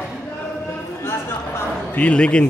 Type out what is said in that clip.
Die